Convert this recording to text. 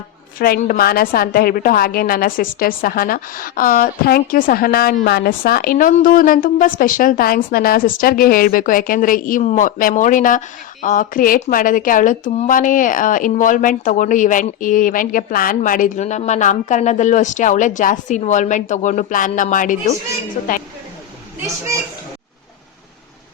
Friend ಮಾನಸ ಅಂತ ಹೇಳ್ಬಿಟ್ಟು, ಹಾಗೆ ನನ್ನ sister Sahana. Thank you Sahana and Manasa. ಇನ್ನೊಂದು ನಾನು ತುಂಬ ಸ್ಪೆಷಲ್ thanks ನನ್ನ ಸಿಸ್ಟರ್ಗೆ ಹೇಳಬೇಕು, ಯಾಕೆಂದರೆ ಈ ಮೆಮೊರಿನ ಕ್ರಿಯೇಟ್ ಮಾಡೋದಕ್ಕೆ ಅವಳು ತುಂಬಾ ಇನ್ವಾಲ್ವ್ಮೆಂಟ್ ತೊಗೊಂಡು ಈ ಇವೆಂಟ್ಗೆ ಪ್ಲ್ಯಾನ್ ಮಾಡಿದ್ಲು. ನಮ್ಮ ನಾಮಕರಣದಲ್ಲೂ ಅಷ್ಟೇ, ಅವಳೇ ಜಾಸ್ತಿ ಇನ್ವಾಲ್ವ್ಮೆಂಟ್ ತೊಗೊಂಡು ಪ್ಲ್ಯಾನ್ನ ಮಾಡಿದ್ದು. So thank.